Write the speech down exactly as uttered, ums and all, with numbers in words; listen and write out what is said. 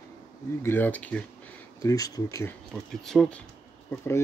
И грядки. Три штуки по пятьсот по краям.